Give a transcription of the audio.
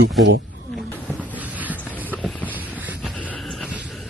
봐봐.